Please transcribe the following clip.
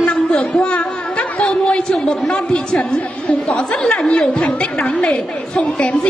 Năm vừa qua, các cô nuôi trường mầm non thị trấn cũng có rất là nhiều thành tích đáng nể, không kém gì.